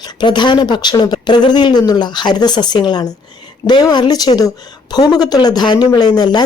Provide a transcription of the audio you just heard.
പ്രധാന ഭക്ഷണം പ്രകൃതിയിൽ നിന്നുള്ള ഹരിതസസ്യങ്ങളാണ്. ദൈവം അരുളിച്ചെയ്തു, ഭൂമുഖത്തുള്ള ധാന്യം വിളയുന്ന എല്ലാ